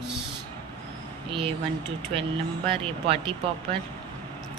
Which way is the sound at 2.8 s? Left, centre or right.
Right.